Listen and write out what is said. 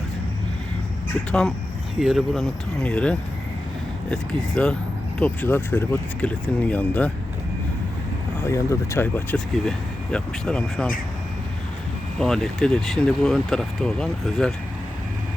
Bu tam yeri, buranın tam yeri Eskihisar Topçular Feribot İskelesi'nin yanında. Yanında da çay bahçesi gibi yapmışlar ama şu an faaliyette değil. Şimdi bu ön tarafta olan özel.